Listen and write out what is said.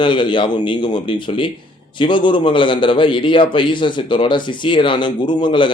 யாவும் நீங்கும் அப்படின்னு சொல்லி சிவகுரு மங்கள கந்தர்வ இடியாப்ப ஈச சித்தரோட சிஷியரான குருமங்கள.